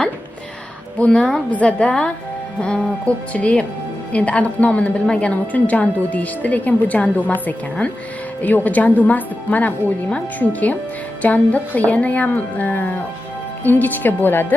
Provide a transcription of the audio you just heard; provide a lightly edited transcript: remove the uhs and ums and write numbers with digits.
Buni bizada ko'pchilik endi aniq nomini bilmaganim uchun jandu deyishdi, lekin bu jandu emas ekan. Yo'q, jandu emas deb man ham o'ylayman, chunki jandiq yanayam ingichka bo'ladi.